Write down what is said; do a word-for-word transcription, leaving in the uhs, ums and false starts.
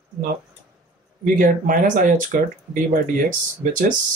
Now we get minus I h cut d by dx, which is